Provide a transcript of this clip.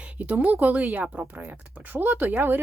І тому, коли я про проєкт почула, то я вирішила.